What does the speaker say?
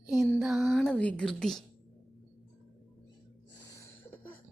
എന്താണ് വികൃതി?